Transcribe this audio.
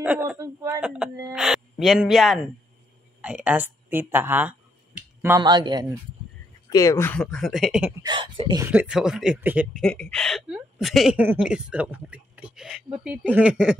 Bien, bien. I asked tita, ha? Mom again. Okay, sa English sa butiti. Sa English sa butiti. Butiti?